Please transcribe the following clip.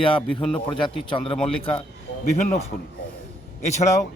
বিভিন্ন প্রজাতির চন্দ্রমল্লিকা, বিভিন্ন ফুল। এছাড়াও।